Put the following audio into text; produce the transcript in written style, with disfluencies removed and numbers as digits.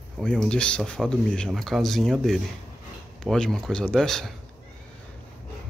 Olha onde esse safado mija, na casinha dele. Pode uma coisa dessa?